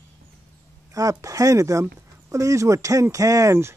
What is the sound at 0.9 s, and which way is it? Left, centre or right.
Speech, right.